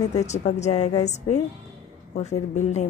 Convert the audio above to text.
नहीं तो चिपक जाएगा इस पर और फिर बिल नहीं।